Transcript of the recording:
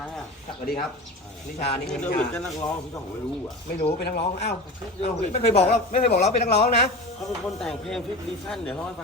สวัสดีครับ นิชานี่คือนิชา เดวิดก็นักร้องพี่ต้องไม่รู้อ่ะ ไม่รู้เป็นนักร้องอ้าวไม่เคยบอกเราไม่เคยบอกเราเป็นนักร้องนะ เขาเป็นคนแต่งเพลง Fifth Reason เดี๋ยวเขาให้ฟัง.